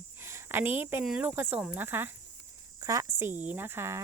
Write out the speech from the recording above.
อันนี้เป็นลูกผสมนะคะ คละสีนะคะ